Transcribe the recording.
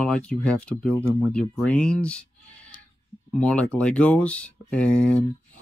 Like you have to build them with your brains, more like Legos. And